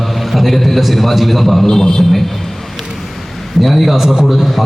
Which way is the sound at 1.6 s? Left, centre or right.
Centre.